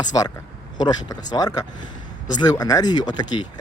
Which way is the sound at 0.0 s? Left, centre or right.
Centre.